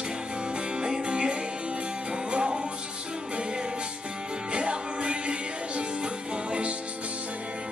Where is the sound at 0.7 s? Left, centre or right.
Right.